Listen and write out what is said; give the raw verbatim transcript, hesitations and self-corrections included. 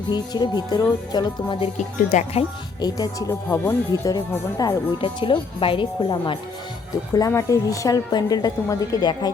ভিড় ছিল। ভিতরেও চলো তোমাদেরকে একটু দেখাই। এইটা ছিল ভবন, ভিতরে ভবনটা, আর ওইটা ছিল বাইরে খোলা মাঠ। তো খোলা মাঠে বিশাল প্যান্ডেলটা তোমাদেরকে দেখাই।